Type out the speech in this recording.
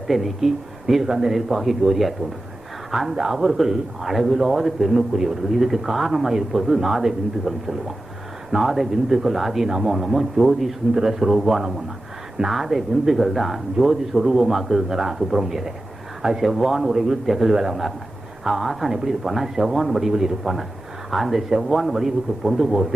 நீக்கி நீர் கலந்த நெருப்பாகி ஜோதியாக தோன்றுது. அந்த அவர்கள் அளவில்லாத பெருமைக்குரியவர்கள். இதுக்கு காரணமாக இருப்பது நாத விந்துகள்னு சொல்லுவான். நாத விந்துகள் ஆதி நமோ நமோ ஜோதி சுந்தர சுரூபா நமோனா. நாத விந்துகள் தான் ஜோதி சொரூபமாக்குதுங்கிறான் சுப்பிரமணியரை. அது செவ்வான் உறவில் திகழ் வேலவனார். அவன் ஆசான் எப்படி இருப்பான்னா செவ்வான் வடிவில் இருப்பானார். அந்த செவ்வான் வடிவுக்கு கொண்டு போகிறது.